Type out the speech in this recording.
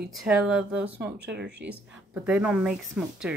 You tell I love smoked cheddar cheese, but they don't make smoked cheddar.